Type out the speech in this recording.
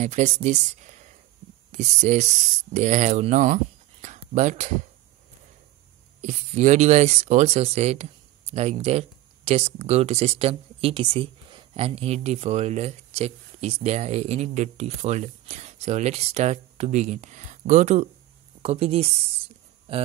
I press this, this says they have no, but if your device also said like that, just go to system etc and init folder, check is there a init.d folder. So let's start to begin. Go to copy this.